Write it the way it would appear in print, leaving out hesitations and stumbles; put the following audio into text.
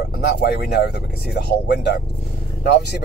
And that way we know that we can see the whole window. Now obviously